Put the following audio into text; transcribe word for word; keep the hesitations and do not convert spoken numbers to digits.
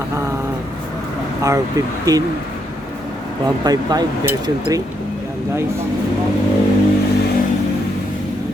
R fifteen one five five version three. Yan guys.